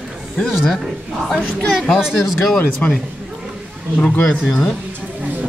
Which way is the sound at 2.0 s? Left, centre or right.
Centre.